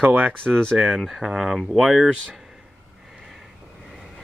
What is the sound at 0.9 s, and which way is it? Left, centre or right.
Speech, centre.